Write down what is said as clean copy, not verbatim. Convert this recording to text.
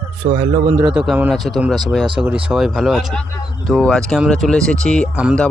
So hello বন্ধুরা, তো কেমন আছো তোমরা সবাই? আশা করি সবাই ভালো আছো। তো আজকে আমরা চলে এসেছি।